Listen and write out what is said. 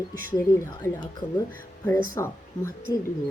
işleriyle alakalı parasal, maddi dünya.